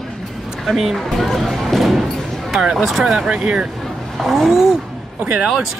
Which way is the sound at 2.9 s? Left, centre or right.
Centre.